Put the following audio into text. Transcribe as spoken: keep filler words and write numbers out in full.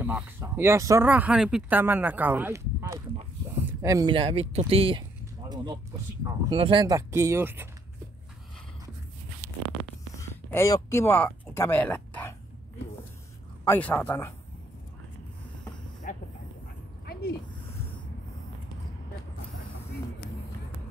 Maksaa. Jos on rahaa, niin pitää mennä kaulille. Ai, ai se maksaa. En minä vittu tiedä. Varo nokko siaa. No sen takia just. Ei oo kiva kävellä tää. Ai saatana. Tässä päin. Ai niin. Tässä päin.